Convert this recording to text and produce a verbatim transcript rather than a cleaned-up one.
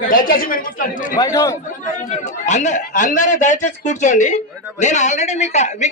దయచేసి మీరు కూర్చోండి. అంద అందరూ దయచేసి కూర్చోండి. నేను ఆల్రెడీ మీకు మీకు.